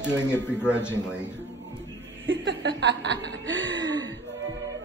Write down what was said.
Doing it begrudgingly.